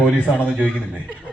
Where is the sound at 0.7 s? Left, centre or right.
Right.